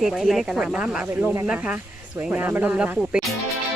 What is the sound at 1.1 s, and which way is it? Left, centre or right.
Speech, right.